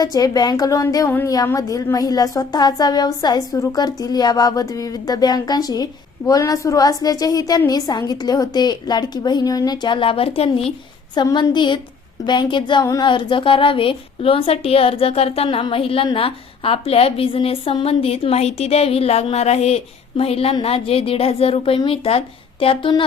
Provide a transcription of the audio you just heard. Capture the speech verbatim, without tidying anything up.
चे bank loan देऊन यामधील महिला स्वतःचा व्यवसाय सुरू करतील. याबाबत विविध बँकांशी बोलणं सुरू असल्याचेही त्यांनी सांगितले होते. लाडकी बहीण योजनेच्या लाभार्थ्यांनी संबंधित बँकेत जाऊन अर्ज करावे. लोनसाठी अर्ज करताना महिलांना आपल्या बिझनेस संबंधित माहिती द्यावी लागणार आहे. महिलांना जे दीड हजार रुपये मिळतात त्यातून.